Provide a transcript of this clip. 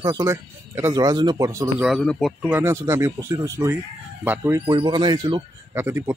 আচলতে এটা জৰাজীৰ্ণ পথ, আচলতে জৰাজীৰ্ণ পথটোৰ কাৰণে আচলতে আমি উপস্থিত হৈছিলোঁহি, বাতৰি কৰিবৰ কাৰণে আহিছিলোঁ। ইয়াত এটি।